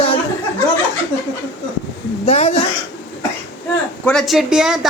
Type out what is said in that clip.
दादा, कोणा चड्डी आहे?